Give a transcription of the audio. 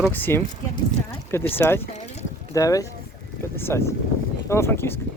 47 50 9 50. Івано-Франківськ.